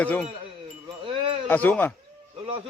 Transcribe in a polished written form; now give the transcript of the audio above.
สูง สูงอ่ะ รูปหล่อ